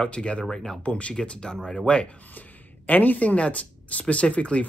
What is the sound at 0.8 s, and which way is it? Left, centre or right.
Speech, left.